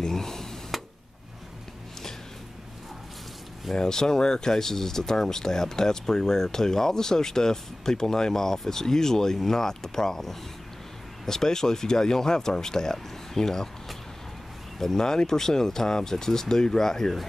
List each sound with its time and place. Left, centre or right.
0.0 s speech: centre
0.7 s a sound: centre
3.7 s speech: centre
14.8 s speech: centre